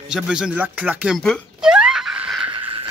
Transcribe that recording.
J'ai besoin de la claquer un peu.